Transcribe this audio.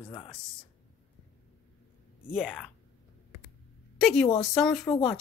Us. Yeah. Thank you all so much for watching.